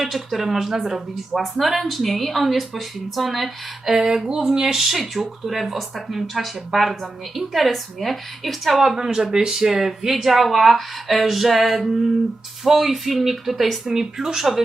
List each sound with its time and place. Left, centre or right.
0.0 s speech: centre
1.5 s speech: centre
4.0 s speech: centre
9.0 s speech: centre